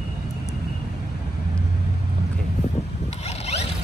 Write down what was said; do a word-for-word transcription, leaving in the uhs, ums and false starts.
OK។